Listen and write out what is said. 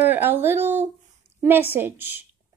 A little message.